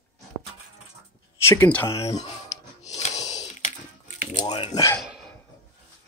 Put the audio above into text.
Chicken time. One.